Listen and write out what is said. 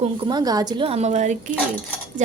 కుంకుమ, గాజులు అమ్మవారికి.